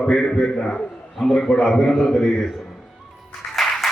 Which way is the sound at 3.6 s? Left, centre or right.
Centre.